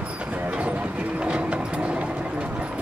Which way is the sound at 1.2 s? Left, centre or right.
Right.